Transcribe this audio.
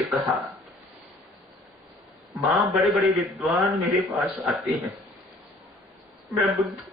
कहा, मां बड़े बड़े विद्वान मेरे पास आते हैं, मैं बुद्ध।